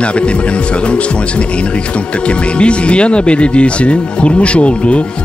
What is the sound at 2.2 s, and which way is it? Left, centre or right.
Speech, left.